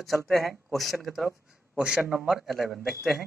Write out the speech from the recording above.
चलते हैं क्वेश्चन की तरफ। क्वेश्चन नंबर 11 देखते हैं।